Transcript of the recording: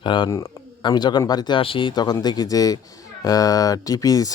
কারণ আমি যখন বাড়িতে আসি তখন দেখি যে টিপি।